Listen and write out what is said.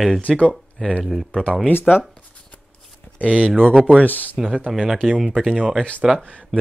El chico, el protagonista. Y luego, pues, no sé, también aquí un pequeño extra.